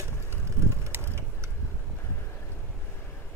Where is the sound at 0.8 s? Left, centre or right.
Right.